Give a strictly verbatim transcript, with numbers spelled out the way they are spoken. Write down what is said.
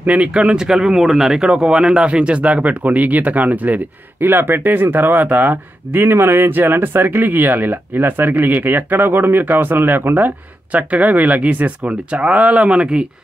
నేను ఇక్కడ నుంచి కలిపి మూడున్నర, ఇక్కడ ఒక one and half inches దాకా పెట్టుకోండి ఈ గీత కాడ నుంచి లేదు. ఇలా పెట్టేసిన తర్వాత దీన్ని మనం ఏం చేయాలంటే సర్కిల్ గీయాలి. ఇలా ఇలా సర్కిల్ గీయక ఎక్కడ కూడా మీకు అవసరం లేకుండా చక్కగా ఇలా గీసేసుకోండి. చాలా మనకి.